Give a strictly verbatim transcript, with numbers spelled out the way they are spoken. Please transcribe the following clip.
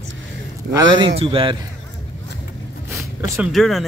Ah, that ain't too bad. There's some dirt on it.